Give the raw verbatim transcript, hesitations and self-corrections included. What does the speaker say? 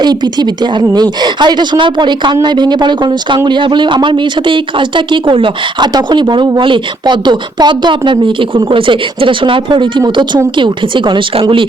এই পৃথিবীতে আর নেই। আর এটা শোনার পরে কান্নায় ভেঙে পড়ে গণেশ গাঙ্গুলি আর বলে, আমার মেয়ের সাথে এই কাজটা কে করলো? আর তখনই বড়বাবু বলে, পদ্ম, পদ্ম আপনার মেয়েকে খুন করেছে। যেটা শোনার পর রীতিমতো চমকে উঠেছে গণেশ গাঙ্গুলি।